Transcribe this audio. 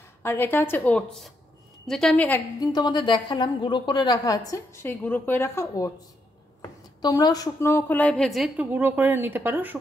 আর এটা আছে ওটস, যেটা আমি একদিন তোমাদের দেখালাম গুঁড়ো করে রাখা আছে, সেই গুঁড়ো করে রাখা ওটস। তোমরাও শুকনো খোলায় ভেজে একটু গুঁড়ো করে নিতে পারো।